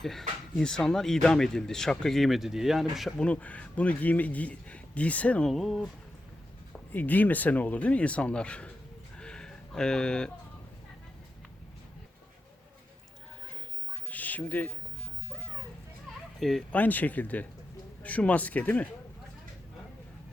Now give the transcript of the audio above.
İnsanlar idam edildi şapka giymedi diye. Yani bunu giyse ne olur, giymese ne olur, değil mi insanlar? Şimdi aynı şekilde şu maske, değil mi?